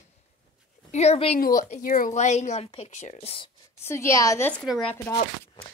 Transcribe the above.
You're laying on pictures. So yeah, that's gonna wrap it up.